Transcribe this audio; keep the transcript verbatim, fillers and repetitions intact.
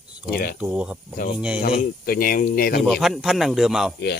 สองตัวครับใหญ่ๆเลย ตัวใหญ่ใหญ่ นี่บ่พันพันดังเดิมเอา เออ